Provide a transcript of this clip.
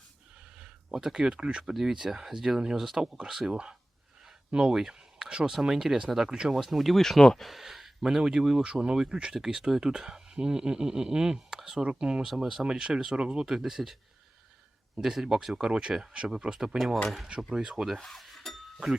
Отакий от ключ, подивіться, зробили з нього заставку красиво. Новий. Що саме інтересне, да, ключом вас не удивиш, но мене удивило, що новий ключ такий стоїть тут 40, по-моєму, саме дешевле 40 злотих, 10 баксів, короче, щоб ви просто понимали, що происходит. Ключ.